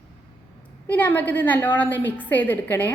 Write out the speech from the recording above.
പിന്നെ നമുക്കിത് നല്ലോണം ഒന്ന് മിക്സ് ചെയ്തെടുക്കണേ.